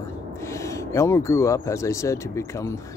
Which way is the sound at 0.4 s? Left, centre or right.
Centre.